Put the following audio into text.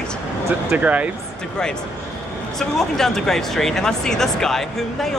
Degraves. Degraves. So we're walking down Degraves Street and I see this guy who may